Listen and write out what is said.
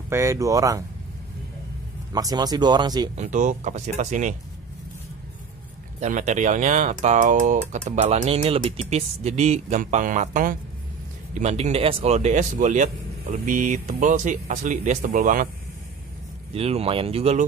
Sampai 2 orang. Maksimal sih 2 orang sih untuk kapasitas ini. Dan materialnya atau ketebalannya ini lebih tipis, jadi gampang mateng dibanding DS. Kalau DS gue lihat lebih tebel sih, asli DS tebel banget. Jadi lumayan juga lu.